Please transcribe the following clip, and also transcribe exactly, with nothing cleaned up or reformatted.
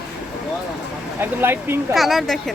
একদম light pink colour দেখেন।